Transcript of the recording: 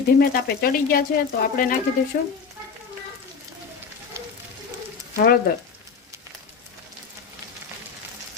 ધીમે તાપે ચડી ગયા છે, તો આપણે નાખી દઈશું હળદર.